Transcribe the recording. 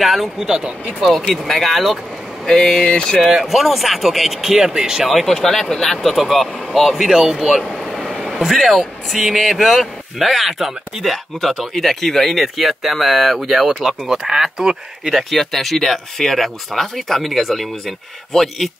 Állunk, mutatom, itt valahol kint megállok, és van hozzátok egy kérdésem, amit most már lehet, hogy láttatok a videóból, a videó címéből. Megálltam, ide, mutatom, ide kívül, innét kijöttem, ugye ott lakunk ott hátul, ide kijöttem, és ide félrehúztam. Látod, itt áll mindig ez a limuzin. Vagy itt.